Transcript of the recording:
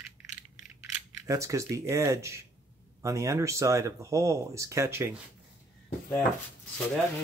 That's because the edge on the underside of the hole is catching that. So that